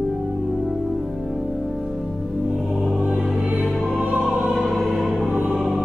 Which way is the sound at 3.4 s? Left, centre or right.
Right.